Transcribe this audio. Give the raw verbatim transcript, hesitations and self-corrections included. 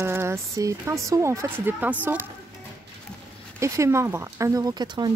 Euh, ces pinceaux, en fait, c'est des pinceaux effet marbre, un euro quatre-vingt-dix.